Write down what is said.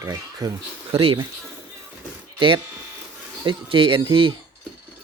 อะไรเครื่องเคอรี่ไหม เจ็ด JNT.